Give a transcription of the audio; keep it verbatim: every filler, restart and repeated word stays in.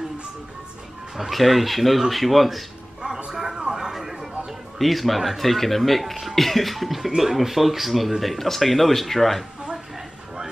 Okay, she knows what she wants. These men are taking a mick, not even focusing on the date. That's how you know it's dry. Oh, okay.